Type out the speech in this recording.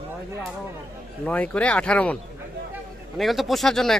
9 করে 18 মন। মানে এগুলো তো পোষার জন্য।